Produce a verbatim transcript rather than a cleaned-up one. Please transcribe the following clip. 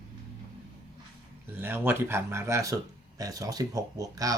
แล้วงวดที่ผ่านมาล่าสุด แปด สอง สิบหก บวก เก้า